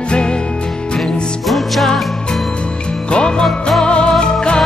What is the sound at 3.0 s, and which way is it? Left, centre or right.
Music, left.